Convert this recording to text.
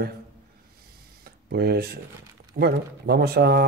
Pues bueno, vamos a